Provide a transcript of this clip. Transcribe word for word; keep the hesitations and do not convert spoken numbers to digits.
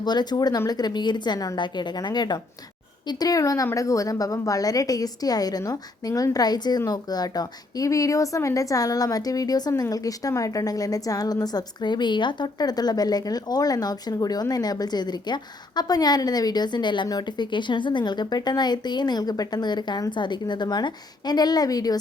അതുപോലെ ചൂട് നമ്മൾ ക്രമീകരിച്ച് തന്നെ ഉണ്ടാക്കിയെടുക്കണം കേട്ടോ. ഇത്രയേ ഉള്ളൂ നമ്മുടെ ഗോതമ്പപ്പം. വളരെ ടേസ്റ്റി ആയിരുന്നു. നിങ്ങളും ട്രൈ ചെയ്ത് നോക്കുക കേട്ടോ. ഈ വീഡിയോസും എന്റെ ചാനലിലുള്ള മറ്റ് വീഡിയോസും നിങ്ങൾക്ക് ഇഷ്ടമായിട്ടുണ്ടെങ്കിൽ എന്റെ ചാനലൊന്ന് സബ്സ്ക്രൈബ് ചെയ്യുക. തൊട്ടടുത്തുള്ള ബെല്ലൈക്കണിൽ ഓൾ എന്ന ഓപ്ഷൻ കൂടി ഒന്ന് എനേബിൾ ചെയ്തിരിക്കുക. അപ്പോൾ ഞാനിടുന്ന വീഡിയോസിന്റെ എല്ലാം നോട്ടിഫിക്കേഷൻസ് നിങ്ങൾക്ക് പെട്ടെന്ന് എത്തുകയും നിങ്ങൾക്ക് പെട്ടെന്ന് കയറി കാണാൻ സാധിക്കുന്നതുമാണ്. എന്റെ എല്ലാ വീഡിയോസും.